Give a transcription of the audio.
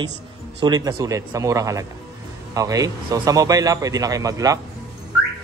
Sulit na sulit sa murang halaga. Okay? So sa mobile app, pwede na kayo mag-lock.